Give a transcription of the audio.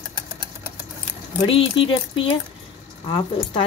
बड़ी easy recipe है। आप।